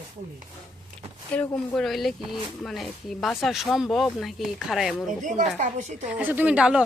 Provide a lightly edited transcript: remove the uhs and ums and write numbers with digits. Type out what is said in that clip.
এরকম করে হইলে কি মানে কি বাঁচা সম্ভব নাকি খাড়ায় মরবো, কোনটা? আচ্ছা তুমি ডালো।